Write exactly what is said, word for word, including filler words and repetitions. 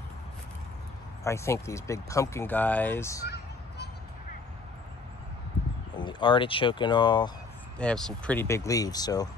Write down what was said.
I think these big pumpkin guys and the artichoke and all, they have some pretty big leaves, so.